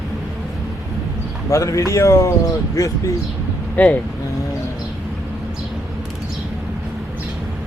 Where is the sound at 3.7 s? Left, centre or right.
Centre.